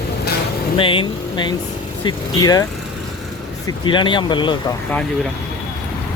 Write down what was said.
Main സിറ്റിയിലാണ് ഈ അമ്പലമുള്ളത് കേട്ടോ, കാഞ്ചീപുരം.